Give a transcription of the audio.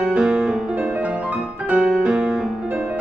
(no speech)